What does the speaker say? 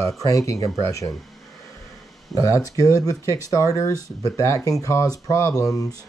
Cranking compression. Now that's good with Kickstarters, but that can cause problems.